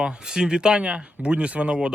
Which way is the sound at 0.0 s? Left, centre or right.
Centre.